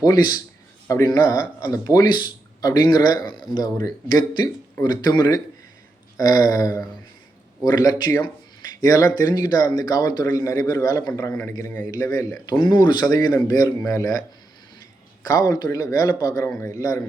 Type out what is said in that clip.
Police அப்படின்னா அந்த police அப்படிங்கிற அந்த ஒரு கெத்து, ஒரு திமிரு, ஒரு லட்சியம், இதெல்லாம் தெரிஞ்சுக்கிட்டா அந்த காவல்துறையில் நிறைய பேர் வேலை பண்ணுறாங்கன்னு நினைக்கிறீங்க. இல்லவே இல்லை. 90% பேருக்கு மேலே காவல்துறையில் வேலை பார்க்குறவங்க எல்லாருமே.